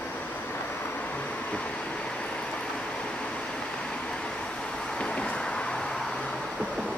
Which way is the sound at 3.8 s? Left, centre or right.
Centre.